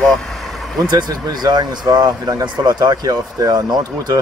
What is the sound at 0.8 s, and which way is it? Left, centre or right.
Speech, right.